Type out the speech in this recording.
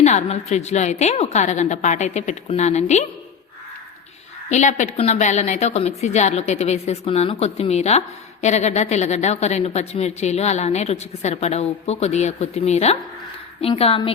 Normal ఫ్రిడ్జ్లో అయితే ఒక అరగంట పాటు అయితే పెట్టుకున్నానండి. ఇలా పెట్టుకున్న బేలను అయితే ఒక మిక్సీ జార్లోకి అయితే వేసేసుకున్నాను. కొత్తిమీర, ఎర్రగడ్డ, తెల్లగడ్డ, ఒక 2 పచ్చిమిర్చీలు, అలానే రుచికి సరిపడా ఉప్పు, కొద్దిగా కొత్తిమీర, ఇంకా.